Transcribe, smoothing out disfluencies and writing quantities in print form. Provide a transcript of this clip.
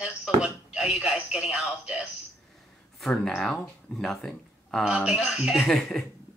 So what are you guys getting out of this? For now, nothing. Nothing, okay.